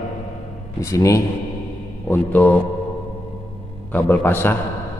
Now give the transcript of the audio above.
Di sini untuk kabel pasah.